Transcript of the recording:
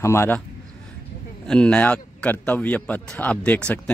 हमारा नया कर्तव्य पथ आप देख सकते हैं।